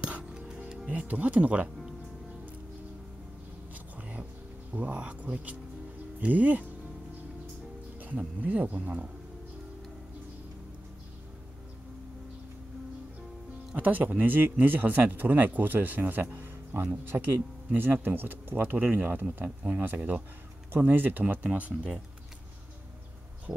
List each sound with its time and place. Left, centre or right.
0.3 s music: centre
0.8 s speech: right
3.7 s a sound: right
4.7 s speech: right
8.4 s speech: right
13.7 s speech: right